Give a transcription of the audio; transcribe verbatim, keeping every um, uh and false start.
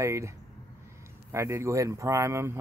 I did go ahead and prime them.